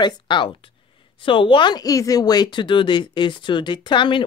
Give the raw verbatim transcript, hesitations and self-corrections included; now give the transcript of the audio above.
Out. So one easy way to do this is to determine